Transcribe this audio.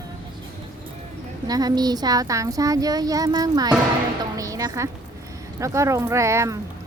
นะคะ มีชาวต่างชาติเยอะแยะมากมายในตรงนี้นะคะ แล้วก็โรงแรม